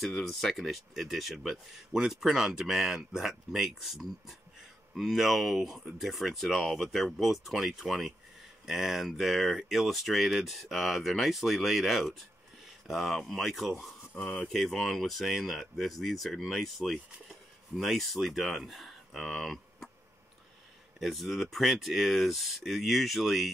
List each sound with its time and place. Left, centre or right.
0.0 s speech: centre
14.1 s speech: centre
14.5 s speech: centre
21.0 s speech: centre